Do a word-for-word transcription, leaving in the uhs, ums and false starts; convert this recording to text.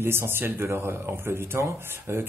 L'essentiel de leur emploi du temps.